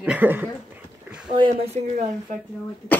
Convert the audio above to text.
Oh yeah, my finger got infected. I like the.